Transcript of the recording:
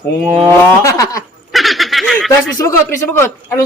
Nga. Tapos may sumagot, may sumagot. Ano?